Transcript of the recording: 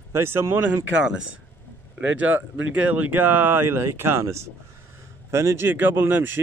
فيسمونه مكانس. اللي جاء بالقيض القايله يكانس. فنجي قبل نمشي.